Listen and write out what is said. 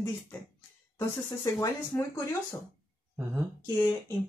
Entonces es igual, es muy curioso que.